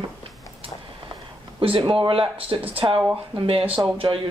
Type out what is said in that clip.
Was it more relaxed at the tower than being a soldier? You